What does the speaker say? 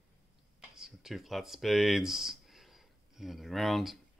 So two flat spades and the ground.